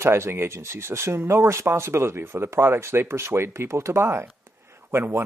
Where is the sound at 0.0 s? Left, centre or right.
Right.